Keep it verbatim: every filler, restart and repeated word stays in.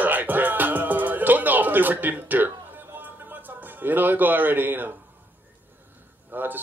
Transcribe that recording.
Right then. Turn off the rhythm there. You know it go already, you know. Artist.